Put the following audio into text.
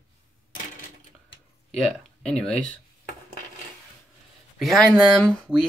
Yeah, anyways. Behind them, we